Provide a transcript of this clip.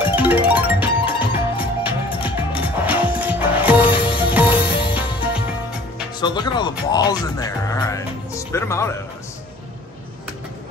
So look at all the balls in there. All right, spit them out at us.